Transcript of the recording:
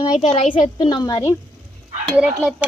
మేమైతే రైస్ ఎత్తున్నాం. మరి మీరు ఎట్లా ఎత్తారు?